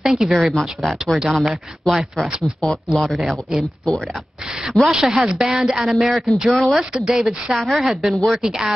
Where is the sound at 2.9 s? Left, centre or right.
Centre.